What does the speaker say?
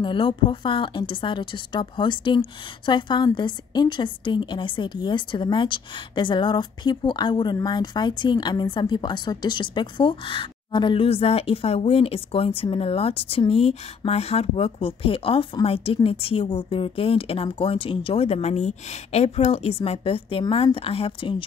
A low profile and decided to stop hosting. So I found this interesting and I said yes to the match. There's a lot of people I wouldn't mind fighting. I mean, some people are so disrespectful. Not a loser. If I win, it's going to mean a lot to me. My hard work will pay off. My dignity will be regained and I'm going to enjoy the money. April is my birthday month. I have to enjoy.